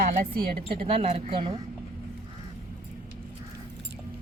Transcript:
அலசி எடுத்துட்டு தான் நறுக்கணும்.